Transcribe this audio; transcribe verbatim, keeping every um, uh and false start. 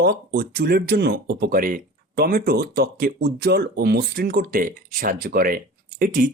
ত্বক ও চুলের জন্য উপকারী। টমেটো ত্বককে উজ্জ্বল ও মসৃণ করতে সাহায্য করে। এটি।